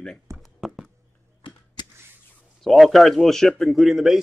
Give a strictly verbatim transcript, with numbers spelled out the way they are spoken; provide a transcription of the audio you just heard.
So all cards will ship, including the base.